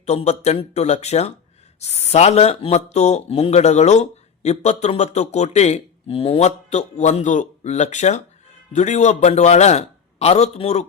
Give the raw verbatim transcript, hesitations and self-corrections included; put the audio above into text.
ತೊಂಬತ್ತೆಂಟು ಲಕ್ಷ, ಸಾಲ ಮತ್ತು ಮುಂಗಡಗಳು ಇಪ್ಪತ್ತೊಂಬತ್ತು ಕೋಟಿ ಮೂವತ್ತು ಒಂದು ಲಕ್ಷ, ದುಡಿಯುವ ಬಂಡವಾಳ ಅರವತ್ತ್ಮೂರು.